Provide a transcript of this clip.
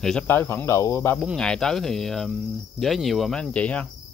Thì sắp tới khoảng độ 3-4 ngày tới thì giới nhiều rồi mấy anh chị ha.